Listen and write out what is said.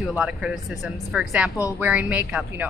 To a lot of criticisms. For example, wearing makeup. You know,